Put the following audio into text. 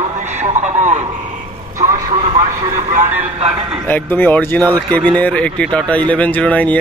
একদমই অরিজিনাল কেবিনের একটি টাটা 1109।